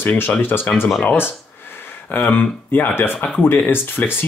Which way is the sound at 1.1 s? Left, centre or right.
Left.